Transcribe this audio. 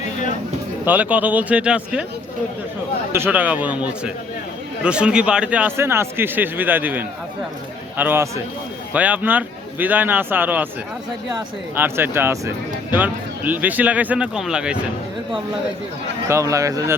তাহলে কত বলছে এটা আজকে? 200 টাকা বলছে। রসুন কি বাড়িতে আছে না আজকে শেষ বিদায় দিবেন? আরো আছে। ভাই আপনার বিদায় না আছে? আরো আছে? আর চারটা আছে। এবার বেশি লাগাইছেন না কম লাগাইছেন? কম লাগাইছেন।